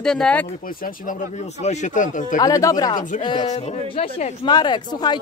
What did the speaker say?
Budynek. Panowie policjanci nam robią, słuchajcie, ten Ale dobra, dobrze widać, no. Grzesiek, Marek, słuchajcie.